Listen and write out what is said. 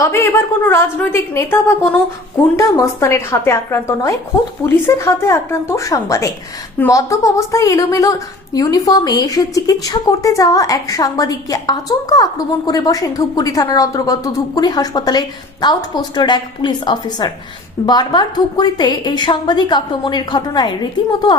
তবে এবার কোনো রাজনৈতিক নেতা বা কোনো গুন্ডা মস্তানের হাতে আক্রান্ত নয়, খোদ পুলিশের হাতে আক্রান্ত সাংবাদিক। মদ্যপ অবস্থায় এলোমেলো ইউনিফর্মে এসে চিকিৎসা করতে যাওয়া এক সাংবাদিককে আচমকা আক্রমণ করে বসেন ধূপগুড়ি থানার অন্তর্গত ধূপগুড়ি হাসপাতালের আউটপোস্টের এক পুলিশ অফিসার। বারবার ধূপগুড়িতে এই সাংবাদিক আক্রমণের ঘটনায় রীতিমতো